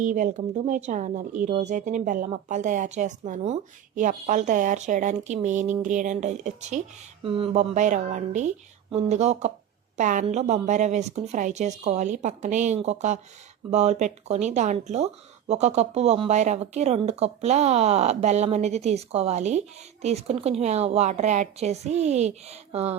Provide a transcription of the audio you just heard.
Welcome to my channel. ఈరోజైతే నేను బెల్లం అప్పాలు తయారు చేస్తున్నాను. ఈ అప్పాలు తయారు చేయడానికి మెయిన్ ఇంగ్రీడియంట్ వచ్చి బొంబాయి రవ్వ అండి. ముందుగా ఒక ప్యాన్లో బొంబాయి రవ్వ వేసుకుని ఫ్రై చేసుకోవాలి. పక్కనే ఇంకొక బౌల్ పెట్టుకొని దాంట్లో ఒక కప్పు బొంబాయి రవ్వకి 2 కప్పుల బెల్లం అనేది తీసుకోవాలి. తీసుకుని కొంచెం వాటర్ యాడ్ చేసి.